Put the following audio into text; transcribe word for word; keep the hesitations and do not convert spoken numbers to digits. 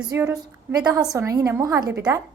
Diziyoruz ve daha sonra yine muhallebiden.